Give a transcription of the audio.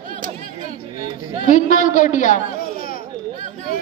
3 ball कर दिया।